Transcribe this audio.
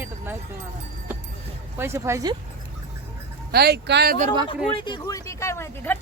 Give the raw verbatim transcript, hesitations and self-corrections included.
भेटत नाही तुम्हाला. पैसे पाहिजे? ऐ, काय जर भाकरी. गुळी ती गुळी ती काय माहिती.